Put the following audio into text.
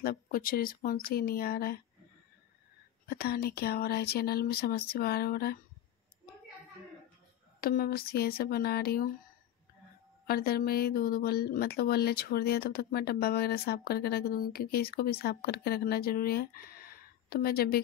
कुछ रिस्पॉन्स ही नहीं आ रहा है, पता नहीं क्या हो रहा है चैनल में, समझ से बाहर हो रहा है। तो मैं बस ये सब बना रही हूँ। और इधर मेरी दूध उबलने छोड़ दिया, तब तक मैं डब्बा वगैरह साफ़ करके रख दूँगी, क्योंकि इसको भी साफ़ करके रखना ज़रूरी है। तो मैं जब भी।